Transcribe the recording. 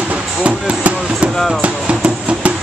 2 minuter kvar att spela här alltså.